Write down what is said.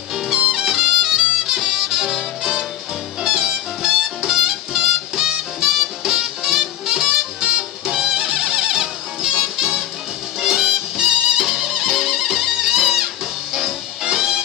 (no speech)